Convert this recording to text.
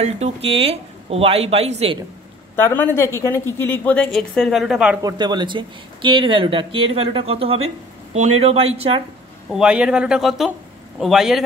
To K Y by Z. তার মানে দেখ, এখানে কী কী লিখবো দেখ, এক্স এর ভ্যালুটা বার করতে বলেছে, কে এর ভ্যালুটা কত হবে? 15/4। ওয়াই এর ভ্যালুটা কত? ওয়াই এর।